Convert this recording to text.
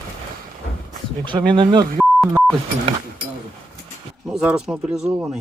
Якщо міномет, нахуй. Ну, зараз мобілізований.